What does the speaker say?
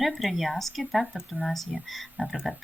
Прив'язки, так, тобто у нас є, наприклад,